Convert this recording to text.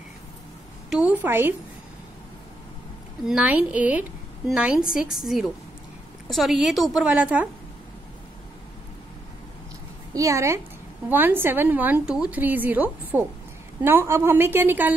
2598960, sorry ये तो ऊपर वाला था, ये आ रहा है 1712304। नाउ अब हमें क्या निकालना।